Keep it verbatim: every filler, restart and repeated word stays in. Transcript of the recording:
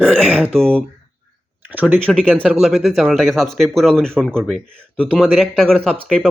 তো সঠিক সঠিক অ্যান্সারগুলো পেতে চ্যানেলটাকে সাবস্ক্রাইব করে অল ফোন করবে। তো তোমাদের একটা করে সাবস্ক্রাইব।